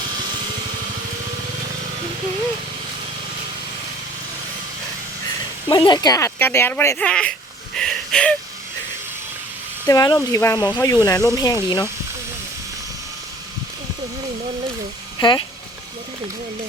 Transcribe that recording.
บรรยากาศกระแดดบริท่า แต่ว่าลมที่ว่าหมองเขาอยู่นะลมแห้งดีเนาะ ฮะ รถถึงเพื่อนเลย